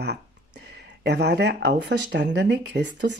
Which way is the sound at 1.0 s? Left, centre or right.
Right.